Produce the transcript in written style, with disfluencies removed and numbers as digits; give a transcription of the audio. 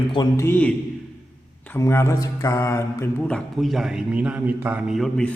คนที่ ทำงานราชการเป็นผู้หลักผู้ใหญ่มีหน้ามีตามียศมี